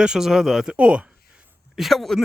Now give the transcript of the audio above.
Що згадати. О! Я.